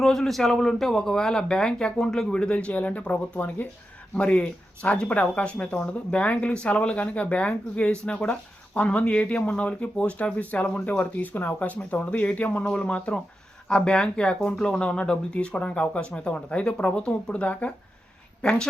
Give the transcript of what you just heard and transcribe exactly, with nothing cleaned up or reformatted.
రోజులు సెలవులు ఉంటే ఒకవేళ బ్యాంక్ అకౌంట్లోకి విడుదల చేయాలంటే ప్రభుత్వానికి మరి సాధ్యపడే అవకాశం అయితే ఉండదు. బ్యాంకులకి సెలవులు కనుక బ్యాంకుకి వేసినా కూడా కొంతమంది ఏటీఎం ఉన్న వాళ్ళకి పోస్ట్ ఆఫీస్ సెలవు ఉంటే వారు తీసుకునే అవకాశం అయితే ఉండదు. ఏటీఎం ఉన్న వాళ్ళు మాత్రం ఆ బ్యాంక్ అకౌంట్లో ఉన్న ఉన్న డబ్బులు తీసుకోవడానికి అవకాశం అయితే ఉంటుంది. అయితే ప్రభుత్వం ఇప్పుడు దాకా పెన్షన్.